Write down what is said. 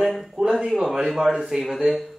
குலதெய்வ வழிபாடு செய்வது.